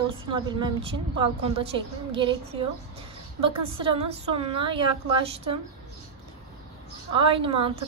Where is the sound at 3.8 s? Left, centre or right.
Centre.